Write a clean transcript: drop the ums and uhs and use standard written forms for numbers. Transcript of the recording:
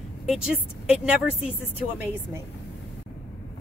It never ceases to amaze me.